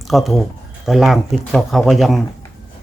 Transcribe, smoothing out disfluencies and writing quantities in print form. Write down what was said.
ก็ถูกแต่ล่างผิดก็เขาก็ยัง